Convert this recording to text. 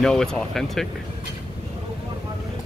Know it's authentic.